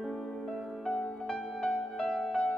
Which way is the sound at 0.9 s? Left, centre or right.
Left.